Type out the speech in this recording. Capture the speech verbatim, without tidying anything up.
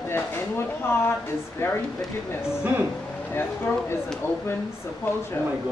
Their inward part is very wickedness. Mm-hmm. Their throat is an open sepulchre. Oh my God.